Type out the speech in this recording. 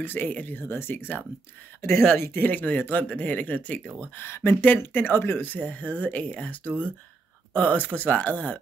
Af, at vi havde været i seng sammen. Og det havde vi ikke. Det er heller ikke noget, jeg har drømt, og det er heller ikke noget, jeg har tænkt over. Men den oplevelse, jeg havde af at have stået og også forsvaret.